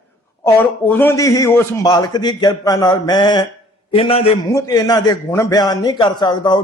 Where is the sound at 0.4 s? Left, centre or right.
Centre.